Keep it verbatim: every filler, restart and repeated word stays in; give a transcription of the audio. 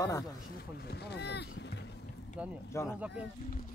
جانم. جانم.